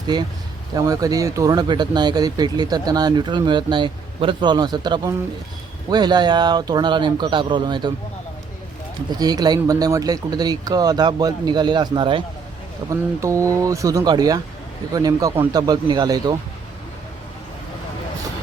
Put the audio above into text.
ते त्यामुळे कधी तोरणं पेटत नाही, कधी पेटली तर त्यांना न्यूट्रल मिळत नाही, बरेच प्रॉब्लेम असतात. तर आपण बघूया ह्याला, या तोरणाला नेमकं काय प्रॉब्लेम आहे तो. त्याची एक लाईन बंद आहे म्हटले कुठेतरी एक अर्धा बल्ब निघालेला असणार आहे, तर आपण तो शोधून काढूया की नेमका कोणता बल्ब निघाला आहे तो.